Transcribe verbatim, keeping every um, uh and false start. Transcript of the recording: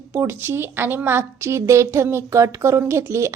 पुढची आणि मागची देठ मी कट करून घेतली.